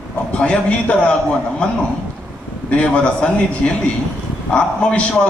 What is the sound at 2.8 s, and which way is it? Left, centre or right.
A man's voice, centre.